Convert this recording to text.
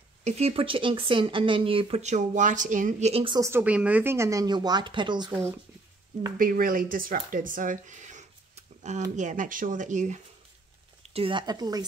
If you put your inks in and then you put your white in, your inks will still be moving and then your white petals will be really disrupted. So yeah, make sure that you do that at least.